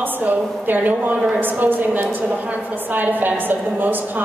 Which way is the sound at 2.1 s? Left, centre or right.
Right.